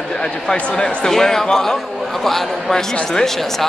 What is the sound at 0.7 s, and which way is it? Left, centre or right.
A man's voice, centre.